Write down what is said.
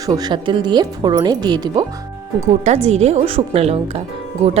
সরষার তেল দিয়ে ফোড়নে দিয়ে দিব গোটা জিরে ও শুকনো লঙ্কা। গোটা।